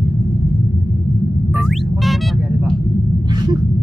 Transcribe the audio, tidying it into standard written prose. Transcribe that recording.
大丈夫ですか、この辺までやれば。